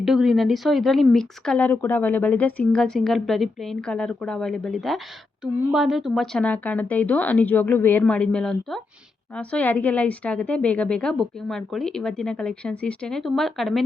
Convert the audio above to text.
ಗ್ರೀನಲ್ಲಿ. So ಇದರಲ್ಲಿ mix colour ಕೂಡ available ಇದೆ. ಸಿಂಗಲ್ ಸಿಂಗಲ್ ಬರೀ ಪ್ಲೇನ್ ಕಲರು ಕೂಡ ಅವೈಲೇಬಲ್ ಇದೆ. ತುಂಬ ಅಂದರೆ ತುಂಬ ಚೆನ್ನಾಗಿ ಕಾಣುತ್ತೆ ಇದು ನಿಜವಾಗ್ಲೂ ವೇರ್ ಮಾಡಿದ ಮೇಲಂತೂ. ಸೊ ಯಾರಿಗೆಲ್ಲ ಇಷ್ಟ ಆಗುತ್ತೆ, ಬೇಗ ಬೇಗ ಬುಕ್ಕಿಂಗ್ ಮಾಡ್ಕೊಳ್ಳಿ. ಇವತ್ತಿನ ಕಲೆಕ್ಷನ್ಸ್ ಇಷ್ಟೇ. ತುಂಬ ಕಡಿಮೆ.